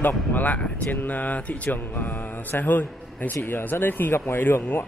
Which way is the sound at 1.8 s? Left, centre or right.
Left.